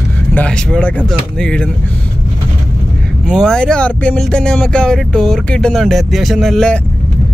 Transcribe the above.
ഡാഷ്ബോർഡൊക്കെ തുറന്ന് വീഴുന്നു. 3000 RPM തന്നെ നമുക്ക് ആ ഒരു ടോർക്ക് കിട്ടുന്നുണ്ട്. അത്യാവശ്യം നല്ല.